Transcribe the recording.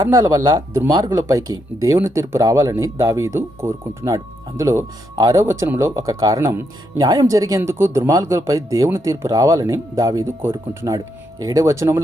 కారణాల వల్ల దుర్మార్గులపైకి దేవుని తీర్పు రావాలని దావీదు కోరుకుంటున్నాడు. అందులో 6వ వచనంలో ఒక కారణం, న్యాయం జరిగేందుకు దుర్మార్గులపై దేవుని తీర్పు రావాలని దావీదు కోరుకుంటున్నాడు. 7వ వచనంలో